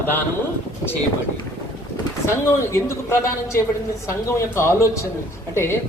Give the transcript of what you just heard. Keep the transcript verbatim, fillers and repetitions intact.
ప్రదానము చేయబడి. సంఘం ఎందుకు ప్రదానం చేయబడింది? సంఘం యొక్క ఆలోచన అంటే.